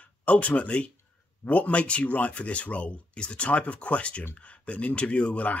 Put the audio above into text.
Ultimately, what makes you right for this role is the type of question that an interviewer will ask.